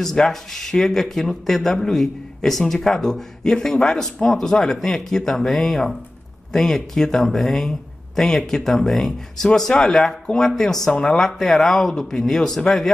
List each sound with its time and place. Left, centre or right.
0.0 s speech: centre
11.2 s speech: centre